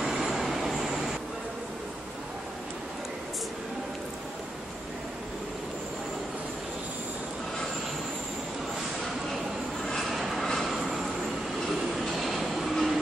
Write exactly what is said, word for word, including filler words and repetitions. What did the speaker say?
(no speech)